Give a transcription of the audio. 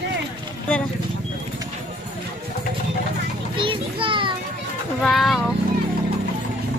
Pizza. Wow.